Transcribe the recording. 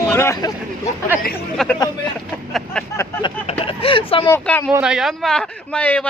Sa mukha mo na yan, maiwan.